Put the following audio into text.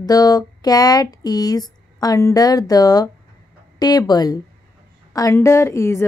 The cat is under the table. Under is.